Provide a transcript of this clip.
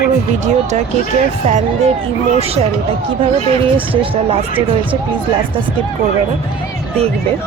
পুরো ভিডিওটা কেকেআর ফ্যানদের ইমোশনটা কীভাবে বেরিয়ে এসছে সেটা লাস্টে রয়েছে, প্লিজ লাস্টটা স্কিপ করবে না, দেখবে।